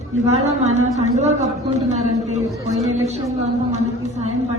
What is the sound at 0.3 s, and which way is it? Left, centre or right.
A woman's voice, right.